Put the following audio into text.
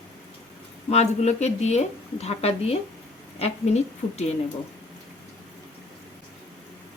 মাছগুলোকে দিয়ে ঢাকা দিয়ে 1 মিনিট ফুটিয়ে নেব।